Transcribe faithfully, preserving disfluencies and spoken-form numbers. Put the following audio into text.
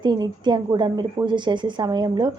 నిత్యం కూడా మీరు పూజ చేసే సమయంలో.